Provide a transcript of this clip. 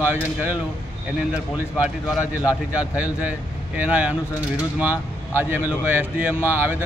આયોજન કરેલું, એની અંદર પોલીસ પાર્ટી દ્વારા જે લાઠીચાર્જ થયેલ છે એના અનુસંધાન વિરુદ્ધમાં આજે અમે લોકો એસડીએમમાં આવેદન.